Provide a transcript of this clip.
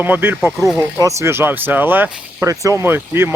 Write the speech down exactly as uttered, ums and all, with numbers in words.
Автомобіль по кругу освіжався, але при цьому і